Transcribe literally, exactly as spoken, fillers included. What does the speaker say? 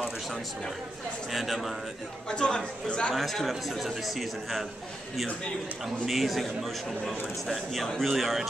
Father-son story. And um, uh, the, the last two episodes of this season have, you know, amazing emotional moments that, you know, really are.